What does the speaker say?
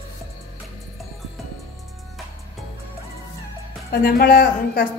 അപ്പം നമ്മൾ.